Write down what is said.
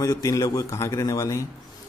जो 3 लोग कहाँ के रहने वाले हैं?